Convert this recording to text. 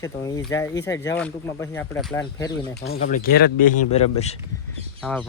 તો એ સાઈડ જવાનું ટૂંકમાં પછી આપણે પ્લાન ફેરવી નાખ્યો. હું આપણે ઘેર જ બેસી બરાબર છે. આમાં.